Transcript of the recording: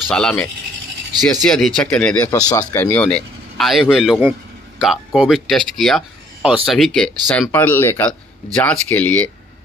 शाला में सीएचसी अधीक्षक के निर्देश पर स्वास्थ्य कर्मियों ने आए हुए लोगों का कोविड टेस्ट किया और सभी के सैंपल लेकर जांच के लिए।